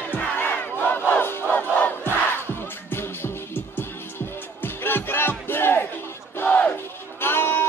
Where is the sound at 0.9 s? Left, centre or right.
Left.